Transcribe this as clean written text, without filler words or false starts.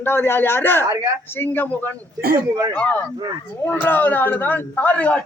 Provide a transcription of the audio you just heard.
இரண்டாவது ஆள் யாரு? சிங்கமுகன். சிங்கமுகன். மூன்றாவது ஆளுதான் தாறுகாட்டு.